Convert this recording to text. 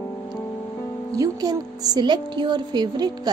You can select your favorite color.